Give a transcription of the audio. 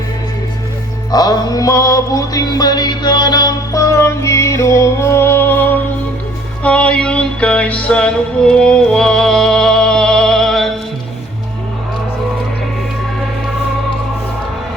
Ang mabuting balita ng Panginoon ayon kay San Juan.